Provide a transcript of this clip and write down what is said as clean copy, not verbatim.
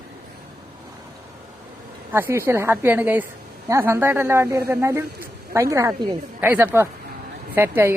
As usual ഹാപ്പിയാണ് guys. ഞാൻ സ്വന്തമായിട്ടല്ല വണ്ടി എടുത്ത്, എന്നാലും ഭയങ്കര happy guys. Guys, അപ്പോൾ സെറ്റായി.